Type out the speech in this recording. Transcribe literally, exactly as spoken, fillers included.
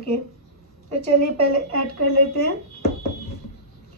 के। तो चलिए पहले ऐड कर लेते हैं।